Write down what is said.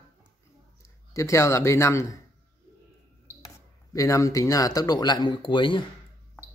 Tiếp theo là B5 này. B5 tính là tốc độ lại mũi cuối nhé.